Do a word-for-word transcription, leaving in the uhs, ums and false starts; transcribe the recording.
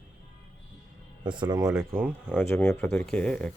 আসসালামু আলাইকুম। আজ আমি আপনাদেরকে এক।